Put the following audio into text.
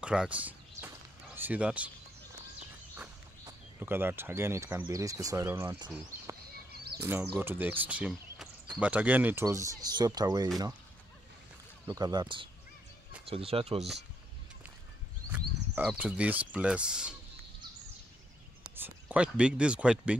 Cracks. See that? Look at that. Again, it can be risky, so I don't want to, go to the extreme. But again, it was swept away. Look at that. So the church was up to this place. It's quite big. This is quite big.